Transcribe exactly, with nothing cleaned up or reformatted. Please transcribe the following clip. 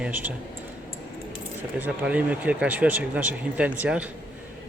Jeszcze sobie zapalimy kilka świeczek w naszych intencjach.